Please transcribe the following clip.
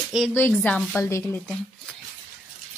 एक दो एग्जाम्पल देख लेते हैं।